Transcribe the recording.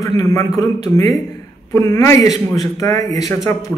निर्माण करून तुम्ही पुन्हा यश मिळवू शकता. यशाचा.